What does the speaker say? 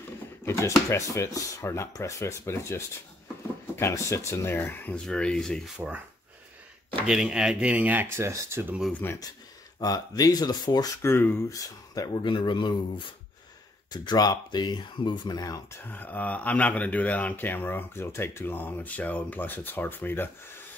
It just press fits, or not press fits, but it just kind of sits in there. It's very easy for gaining access to the movement. These are the four screws that we're going to remove to drop the movement out. I'm not going to do that on camera because it'll take too long to show, and plus it's hard for me to